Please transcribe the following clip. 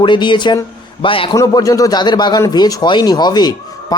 করে দিয়েছেন বা এখনও পর্যন্ত যাদের বাগান ভেজ হয়নি হবে।